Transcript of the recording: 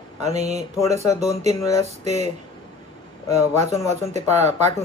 आणि थोडंसं 2-3 वेळेस ते वाचून वाचून ते पाठवून.